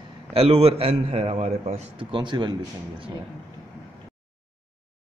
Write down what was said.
L over N है हमारे पास, तो कौन सी वैल्यू लिखेंगे इसमें?